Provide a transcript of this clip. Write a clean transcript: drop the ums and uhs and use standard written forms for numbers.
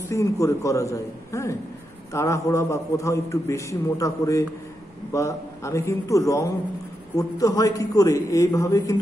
মসৃণ করে করা যায়। হ্যাঁ, তাড়াহুড়া বা কোথাও একটু বেশি মোটা করে, বা আমি কিন্তু রং করতে হয় কি করে এইভাবে কিন্তু।